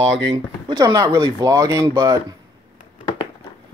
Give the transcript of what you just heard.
Vlogging, which I'm not really vlogging, but